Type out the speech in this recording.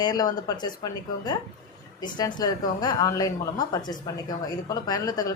நேரில் வந்து பர்ச்சேஸ் பண்ணிக்கோங்க. டிஸ்டன்ஸில் இருக்கவங்க ஆன்லைன் மூலமாக பர்ச்சேஸ் பண்ணிக்கோங்க. இது போல் பயனுள்ள தகவல்.